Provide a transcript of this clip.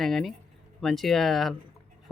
కానీ మంచిగా.